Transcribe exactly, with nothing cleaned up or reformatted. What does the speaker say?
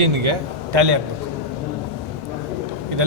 Tally ಆಗಬೇಕು. ಇದೆಲ್ಲ.